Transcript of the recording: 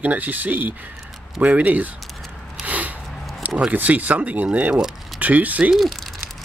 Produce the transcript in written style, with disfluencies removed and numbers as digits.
You can actually see where it is. I can see something in there. What, 2C?